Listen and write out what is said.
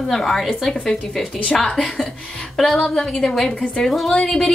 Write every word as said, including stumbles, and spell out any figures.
Of them aren't. It's like a fifty fifty shot. But I love them either way because they're little itty bitty.